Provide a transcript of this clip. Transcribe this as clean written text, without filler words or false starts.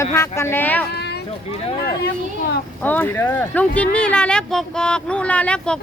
ไปพักกันแล้ว โชคดีเด้อ โอ้ยลุงจิมมี่ลาแล้วกกอกนู่ลาแล้วกก